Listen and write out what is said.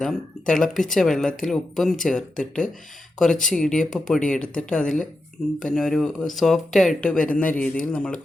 തിളപ്പിച്ച വെള്ളത്തിൽ ഉപ്പും ചേർത്തിട്ട് കുറച്ച് ഇടിയപ്പപ്പൊടി എടുത്തിട്ട് അതിൽ പിന്നെ ഒരു സോഫ്റ്റായിട്ട് വരുന്ന രീതിയിൽ നമ്മൾ.